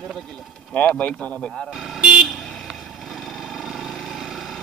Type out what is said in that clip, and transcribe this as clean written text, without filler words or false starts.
ಏ ಬೈಕ್ ಮೇಲೆ ಬೈಕ್.